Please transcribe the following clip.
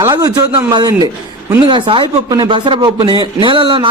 అలాగే చూద్దాం పదండి. ముందుగా సాయిపప్పుని పెసరపప్పుని నీళ్ళలో.